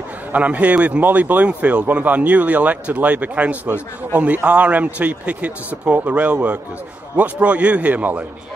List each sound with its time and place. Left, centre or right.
0.3 s a man's voice: centre